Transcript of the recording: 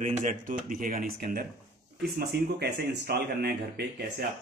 Range तो दिखेगा नहीं इसके अंदर। इस मशीन को कैसे इंस्टॉल करना है घर पे, कैसे आप।